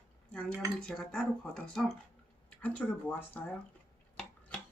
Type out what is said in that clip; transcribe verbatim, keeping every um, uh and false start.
양념을 제가 따로 걷어서 한쪽에 모았어요.